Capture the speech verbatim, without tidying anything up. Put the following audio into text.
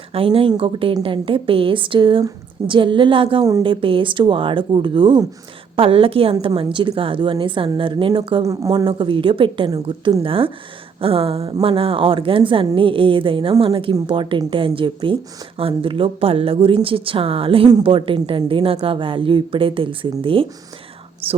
అయినా ఇంకొకటి ఏంటంటే పేస్ట్ జెల్ లాగా ఉండే పేస్ట్ వాడకూడదు, పళ్ళకి అంత మంచిది కాదు అనేసి అన్నారు. నేను ఒక మొన్న ఒక వీడియో పెట్టాను, గుర్తుందా? మన ఆర్గాన్స్ అన్నీ ఏదైనా మనకి ఇంపార్టెంటే అని చెప్పి. అందులో పళ్ళ గురించి చాలా ఇంపార్టెంట్ అండి. నాకు ఆ వాల్యూ ఇప్పుడే తెలిసింది. సో.